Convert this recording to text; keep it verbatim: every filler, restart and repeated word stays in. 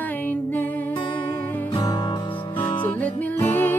Kindness. So let me live.